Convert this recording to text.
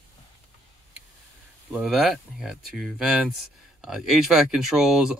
Below that, you got two vents. HVAC controls.